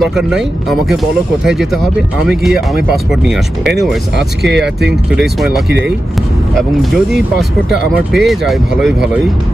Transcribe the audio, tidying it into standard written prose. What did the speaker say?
দরকার নাই, আমাকে বলো কোথায় যেতে হবে, আমি গিয়ে আমি পাসপোর্ট নিয়ে আসবো। এনিওয়েজ, আজকে I think today is my lucky day, এবং যদি পাসপোর্টটা আমার পেয়ে যায় ভালোই ভালোই,